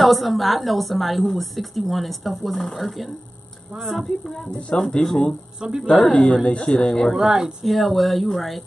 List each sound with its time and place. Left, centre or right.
0.0 s a woman's voice: centre
4.5 s speech: left
4.7 s speech: centre
5.6 s speech: centre
6.1 s speech: centre
7.2 s speech: centre
7.6 s a woman's voice: centre